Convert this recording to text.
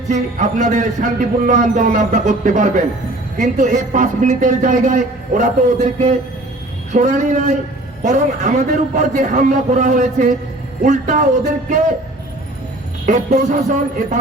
আপনাদের শান্তিপূর্ণ আন্দোলন আপনারা করতে পারবেন। কিন্তু এই 5 মিনিটের জায়গায় ওরা তো ওদেরকে সরানি নাই, বরং আমাদের উপর যে হামলা করা হয়েছে উল্টা ওদেরকে এই প্রশাসন।